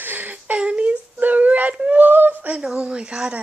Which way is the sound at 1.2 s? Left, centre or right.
Right.